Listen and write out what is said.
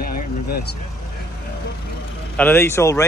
Out in reverse. And are these all